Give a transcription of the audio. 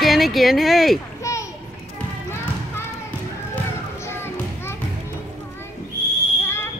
Again, again, hey. Okay. Now Tyler, you want to be on Lexi one.